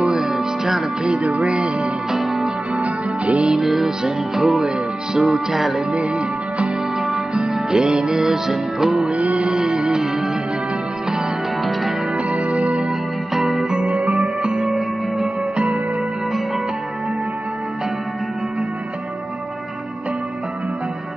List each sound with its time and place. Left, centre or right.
0.2 s music: centre
1.2 s music: right
2.1 s music: centre
2.8 s music: right
3.5 s music: centre
5.9 s speech: right
7.0 s music: centre
7.7 s music: centre
9.1 s music: right
9.5 s music: centre
11.1 s music: centre
11.6 s music: centre
16.3 s music: centre